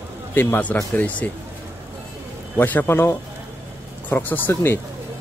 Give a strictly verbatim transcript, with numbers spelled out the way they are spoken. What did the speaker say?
Tei majra kwrwi se. Waisa phano khoroksa swkni.